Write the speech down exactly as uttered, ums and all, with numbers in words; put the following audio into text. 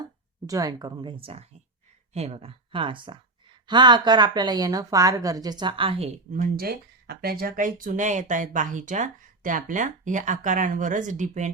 Join करून घ्यायचं आहे. हे बघा, हा असा हा आकार आपल्याला येणं फार गरजेचं आहे. म्हणजे आपल्या ज्या काही चुन्या येत आहेत बाहीच्या, त्या आपल्या या आकारांवरच डिपेंड.